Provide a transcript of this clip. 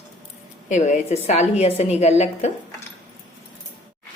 हे बघा, याचं साल ही असं निघायला लागतं.